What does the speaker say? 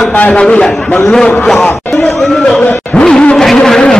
กายเรานี่แหละมันเริ่มจาก เฮ้ยใจขนาดนั้นเหรอ?